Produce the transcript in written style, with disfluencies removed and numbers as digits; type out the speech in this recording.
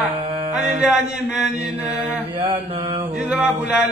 Ani le anyi mɛ nyinɛ. Liana. Jizọba.